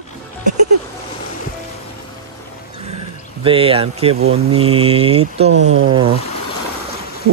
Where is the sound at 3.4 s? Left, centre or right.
Centre.